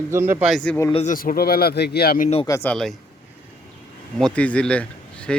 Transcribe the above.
একজনের পাইছি, বললো যে ছোটোবেলা থেকে আমি নৌকা চালাই মতিঝিলে। সেই।